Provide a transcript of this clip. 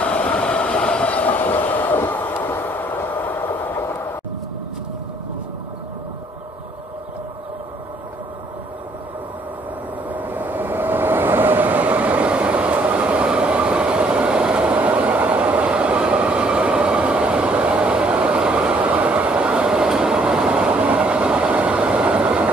(no speech)